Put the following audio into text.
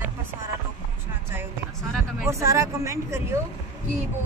पर सारा लोग पूछना चाहो और सारा कमेंट करियो कि वो।